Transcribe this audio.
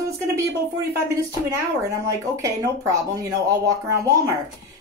It's going to be about 45 minutes to an hour. And I'm like, okay, no problem. You know, I'll walk around Walmart.